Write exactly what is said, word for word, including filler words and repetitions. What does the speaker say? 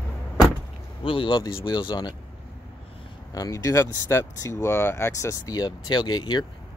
Really love these wheels on it. Um, you do have the step to uh, access the uh, tailgate here.